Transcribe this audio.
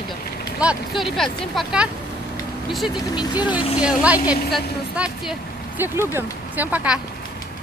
Ладно, все, ребят, всем пока. Пишите, комментируйте, лайки обязательно ставьте. Всех любим. Всем пока.